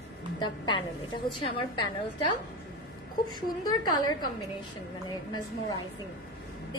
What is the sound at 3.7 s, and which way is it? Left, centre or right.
Speech, centre.